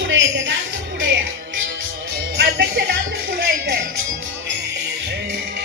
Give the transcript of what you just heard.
पुढे यायचं, डान्सर पुढे या. अध्यक्ष, डान्सर पुढे यायचंय.